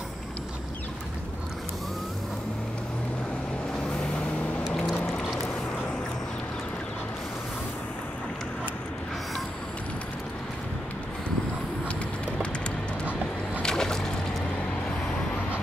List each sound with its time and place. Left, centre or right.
3.8 s vehicle: centre
4.6 s music: centre
5.0 s boat: left
13.6 s music: centre